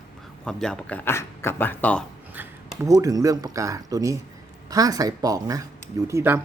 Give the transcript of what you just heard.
ความยาวปากกาอ่ะกลับมาต่อ พูดถึงเรื่องปากกาตัวนี้ ถ้าใส่ปลอกนะ อยู่ที่ด้าม